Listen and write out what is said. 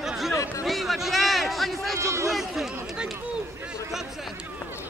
Piłę bierz! Panie sędzio, plecy! Dobrze!